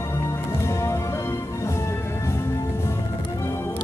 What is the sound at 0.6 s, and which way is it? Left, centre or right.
Music, left.